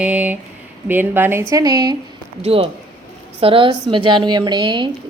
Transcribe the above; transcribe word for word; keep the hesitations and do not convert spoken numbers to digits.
બેન બાને છે ને, જુઓ, સરસ મજાનું એમણે.